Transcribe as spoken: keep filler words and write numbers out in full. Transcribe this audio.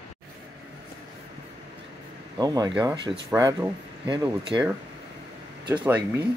Oh my gosh, it's fragile. Handle with care. Just like me.